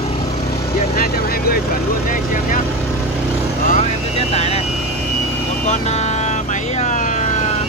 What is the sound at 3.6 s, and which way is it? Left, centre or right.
Vehicle, left.